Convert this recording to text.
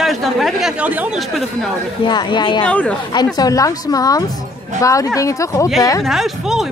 Thuis dacht ik, waar heb ik eigenlijk al die andere spullen voor nodig? Niet nodig. En zo langzamerhand bouwen de dingen toch op, hè? Ja, je hebt een huis vol.